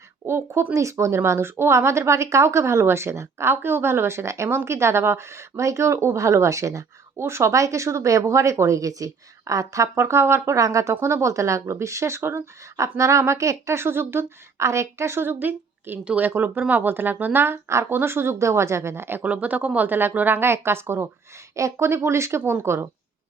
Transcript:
ও খুব নিষ্পনের মানুষ, ও আমাদের বাড়ি কাউকে ভালোবাসে না, কাউকে ও ভালোবাসে না, এমনকি দাদা ভাইকেও ও ভালোবাসে না। ও সবাইকে শুধু ব্যবহারে করে গেছে। আর থাপ্পড় খাওয়ার পর রাঙ্গা তখনও বলতে লাগলো, বিশ্বাস করুন আপনারা আমাকে একটা সুযোগ দিন, আর একটা সুযোগ দিন। কিন্তু একলব্যের মা বলতে লাগলো, না, আর কোনো সুযোগ দেওয়া যাবে না। একলব্য তখন বলতে লাগলো, রাঙ্গা এক কাজ করো, এক্ষুনি পুলিশকে ফোন করো।